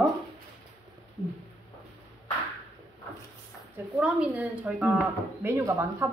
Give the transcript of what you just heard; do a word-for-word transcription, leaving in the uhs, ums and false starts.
음. 이제 꾸러미는 저희가 메뉴가 많다.